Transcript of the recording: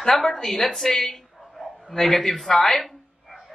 Number 3, let's say negative 5.